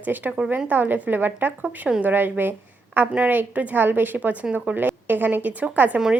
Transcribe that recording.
চেষ্টা করবেন, তাহলে ফ্লেভারটা খুব সুন্দর আসবে। আপনারা একটু ঝাল বেশি পছন্দ করলে এখানে কিছু কাঁচামরিচ।